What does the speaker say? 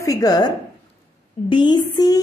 Figure, DC.